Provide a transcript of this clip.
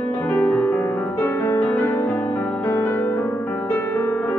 (no speech)